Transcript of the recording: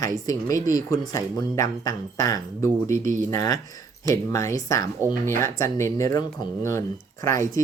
สิ่งไม่ดีคุณใส่มนต์ดำต่างๆ ดูดีๆ นะ เห็นไหมสามองค์เนี้ยจะเน้นในเรื่องของเงิน ใครที่